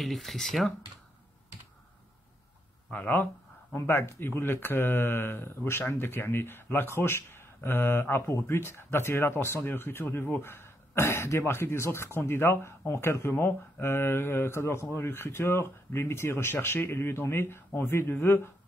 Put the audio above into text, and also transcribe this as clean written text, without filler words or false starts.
Électricien, voilà. ومن بعد يقول لك واش عندك، يعني l'accroche a pour but d'attirer l'attention des recruteurs, de vous démarquer des autres candidats en quelques mots. Doit comprendre le recruteur les métiers recherchés et lui donner envie de vous.